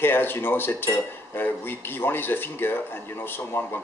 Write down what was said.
Cares, that we give only the finger and someone want.